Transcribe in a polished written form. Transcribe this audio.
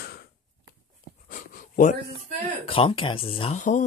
What? Where's his food? Comcast is out.